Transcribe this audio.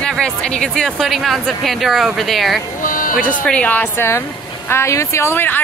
Everest, and you can see the floating mountains of Pandora over there, Whoa. Which is pretty awesome. You can see all the way to